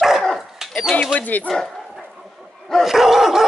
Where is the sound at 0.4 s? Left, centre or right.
Centre.